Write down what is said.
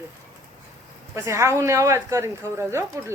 પછી હાહુને અવાજ કરીને ખવડાવજો પુડલા.